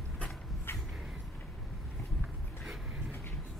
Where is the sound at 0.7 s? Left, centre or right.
Left.